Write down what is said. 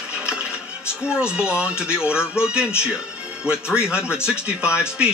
Squirrels belong to the order Rodentia, with 365 species.